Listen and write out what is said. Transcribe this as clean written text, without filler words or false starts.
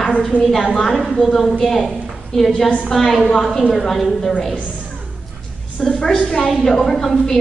Opportunity that a lot of people don't get, just by walking or running the race. So the first strategy to overcome fear.